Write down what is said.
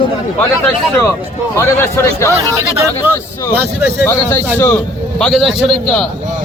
বাঘে 400, বাঘে 400 টাকা, বাঘে 400, বাঘে 400 টাকা।